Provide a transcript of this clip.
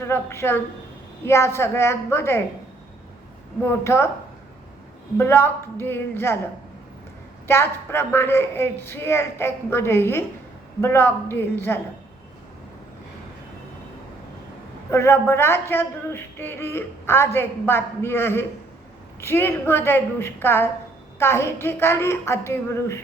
Construction या सगळ्यांमध्ये मोठं ब्लॉक डील झालं. त्याचप्रमाणे HCL टेकमध्येही block deal झालं. रबराच्या दृष्टीने आज एक बातमी आहे. चीनमध्ये दुष्काळ, काही ठिकाणी अतिवृष्टी.